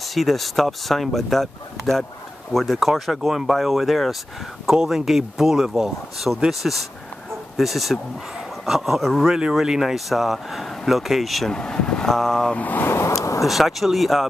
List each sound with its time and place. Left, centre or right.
0.0 s speech: centre
11.5 s speech: centre
12.5 s speech: left
12.8 s a sound: left
13.4 s speech: centre